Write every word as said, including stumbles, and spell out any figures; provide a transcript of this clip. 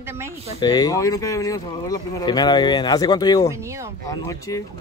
De México. Sí. No, yo nunca había venido a El Salvador, la primera vez. Primera vez que viene. ¿Hace cuánto llegó? Venido. Anoche.